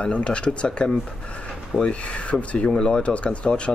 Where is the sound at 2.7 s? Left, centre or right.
Centre.